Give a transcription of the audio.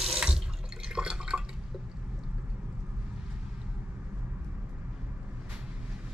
(no speech)